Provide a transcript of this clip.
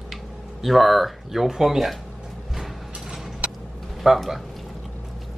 一碗油泼面，拌拌。